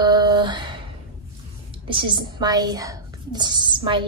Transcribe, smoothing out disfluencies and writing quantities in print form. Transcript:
This is my